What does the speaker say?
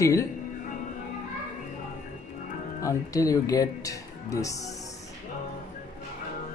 Until you get this.